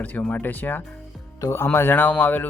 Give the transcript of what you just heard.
વિદ્યાર્થીઓ માટે છે આ. તો આમાં જણાવવામાં આવેલું.